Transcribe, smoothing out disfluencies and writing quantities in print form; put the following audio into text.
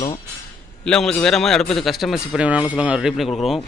இல்லை உங்களுக்கு வேறு மாதிரி அடுப்பு இது கஸ்டமைஸ் பண்ணி வேணாலும் சொல்லுங்கள், ரெடி பண்ணி கொடுக்குறோம்.